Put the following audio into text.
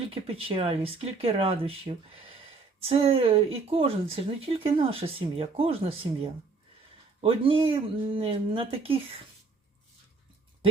Скільки печалі, скільки радощів. Це і кожен, це ж не тільки наша сім'я, кожна сім'я. Одні на таких.